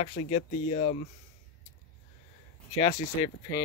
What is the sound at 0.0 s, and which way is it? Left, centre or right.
Speech, centre.